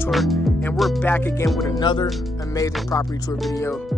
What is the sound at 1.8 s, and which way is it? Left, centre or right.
Speech, centre.